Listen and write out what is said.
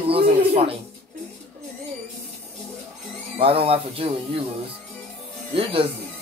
Losing is funny. It is. But I don't laugh at you when you lose. You're just.